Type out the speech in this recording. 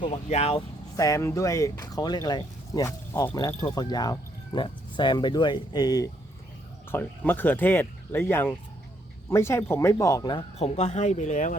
ถั่วฝักยาวแซมด้วยเขาเรียกอะไรเนี่ยออกมาแล้วถั่วฝักยาวนะแซมไปด้วย เขามะเขือเทศและยัง ไม่ใช่ผมไม่บอกนะ ผมก็ให้ไปแล้ว